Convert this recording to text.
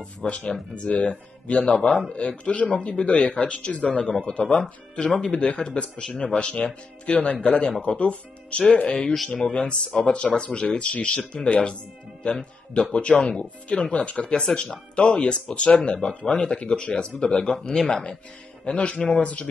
Właśnie z Wilanowa, którzy mogliby dojechać, czy z Dolnego Mokotowa, którzy mogliby dojechać bezpośrednio właśnie w kierunek Galeria Mokotów, czy już nie mówiąc o Warszawa Służewiec, czyli szybkim dojazdem do pociągu w kierunku na przykład Piaseczna. To jest potrzebne, bo aktualnie takiego przejazdu dobrego nie mamy. No już nie mówiąc oczywiście